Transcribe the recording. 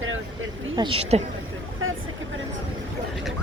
Бачите.